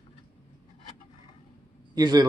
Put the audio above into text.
Usually